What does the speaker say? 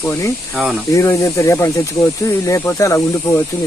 కొని అవును. ఈ రోజు అయితే రేపని తెచ్చుకోవచ్చు, లేకపోతే అలా ఉండిపోవచ్చు.